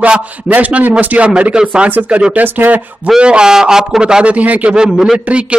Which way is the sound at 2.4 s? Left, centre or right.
Right.